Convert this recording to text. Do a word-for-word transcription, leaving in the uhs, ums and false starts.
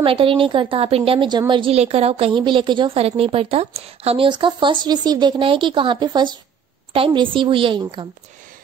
Matter ही नहीं करता, आप इंडिया में जब मर्जी लेकर आओ, कहीं भी लेके जाओ, फर्क नहीं पड़ता। हमें उसका फर्स्ट रिसीव देखना है कि कहाँ पे first time receive हुई है इनकम।